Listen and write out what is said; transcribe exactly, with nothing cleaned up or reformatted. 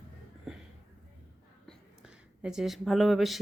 এই যে ভালোভাবে।